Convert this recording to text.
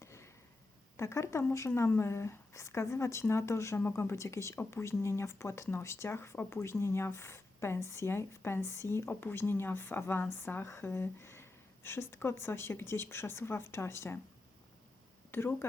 Ta karta może nam wskazywać na to, że mogą być jakieś opóźnienia w płatnościach, opóźnienia w pensji, opóźnienia w awansach, wszystko, co się gdzieś przesuwa w czasie. Druga